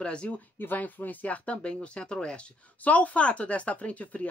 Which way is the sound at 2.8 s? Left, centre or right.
Left.